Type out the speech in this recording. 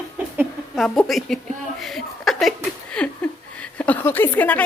Baboy. Oh, kiss ka na kay.